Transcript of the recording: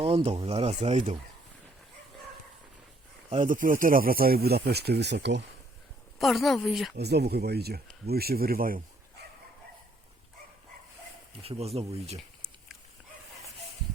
Będą, zaraz zajdą. Ale dopiero teraz wracają Budapeszty wysoko. Patrz, znowu idzie. A znowu chyba idzie, bo już się wyrywają. No chyba znowu idzie.